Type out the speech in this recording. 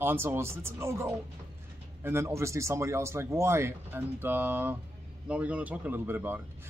Answer was, it's a no-go. And then obviously somebody else like, why? And now we're going to talk a little bit about it.